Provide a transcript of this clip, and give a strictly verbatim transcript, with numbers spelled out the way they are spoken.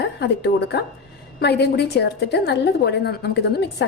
അതിട്ട് കൊടുക്കാം. മൈദയും കൂടി ചേർത്തിട്ട് നല്ലതുപോലെ നമുക്കിതൊന്ന് മിക്സ്.